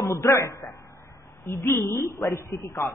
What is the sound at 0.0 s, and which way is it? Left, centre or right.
A man's voice, left.